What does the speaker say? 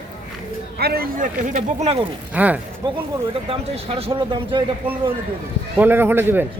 আর এই যে একটা, এটা বকনা গরু। হ্যাঁ। বকন গরু, এটার দাম চাই 16.5, দাম চাই, এটা 15 হলে দিয়ে দেবো। 15 হলে দিবেন?